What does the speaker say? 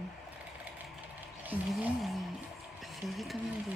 I really want to, I feel like I'm gonna do.